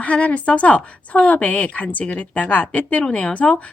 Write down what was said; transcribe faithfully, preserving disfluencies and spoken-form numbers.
하나를 써서 서엽에 간직을 했다가 때때로 내어서.